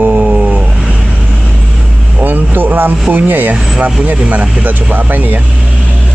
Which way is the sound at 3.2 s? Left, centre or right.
Right.